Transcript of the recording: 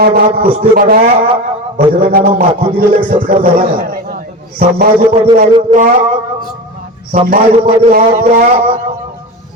कुस्ती बघा, बजरंगानं माती दिलेला एक सत्कार झाला का? संभाजी पाटील आलेत का? संभाजी पाटील आहात का?